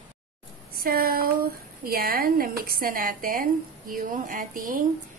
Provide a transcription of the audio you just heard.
So, yan, na-mix na natin yung ating